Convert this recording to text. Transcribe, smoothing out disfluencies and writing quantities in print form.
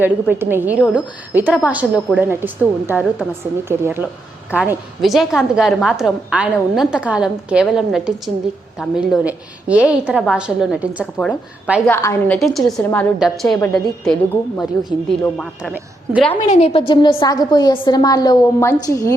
అడుగుపెట్టిన హీరోలు ఇతర భాషల్లో కూడా నటిస్తూ ఉంటారు తమ సినీ కెరియర్లో. కానీ విజయకాంత్ గారు మాత్రం ఆయన ఉన్నంతకాలం కేవలం నటించింది తమిళ్లోనే, ఏ ఇతర భాషల్లో నటించకపోవడం, పైగా ఆయన నటించిన సినిమాలు డబ్ చేయబడ్డది తెలుగు మరియు హిందీలో మాత్రమే. గ్రామీణ నేపథ్యంలో సాగిపోయే సినిమాల్లో ఓ మంచి